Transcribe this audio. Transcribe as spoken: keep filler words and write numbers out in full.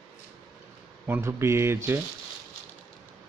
One fifty A H.